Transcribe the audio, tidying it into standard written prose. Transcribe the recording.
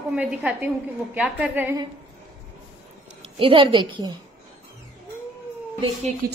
मैं दिखाती हूँ कि वो क्या कर रहे हैं। इधर देखिए, देखिए।